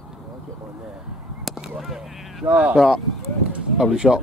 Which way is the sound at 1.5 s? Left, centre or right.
Centre.